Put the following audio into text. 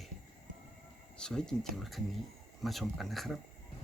สวยจริงๆรถคันนี้มาชมกันนะครับ